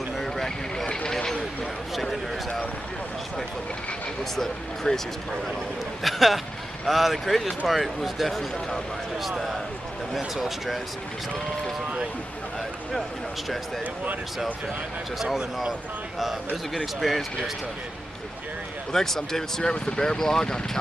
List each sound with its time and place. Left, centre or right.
0.2 s vehicle: centre
1.1 s a sound: centre
2.0 s speech: centre
4.4 s speech: centre
6.0 s speech: centre
15.1 s speech: centre
17.0 s speech: centre
18.9 s speech: centre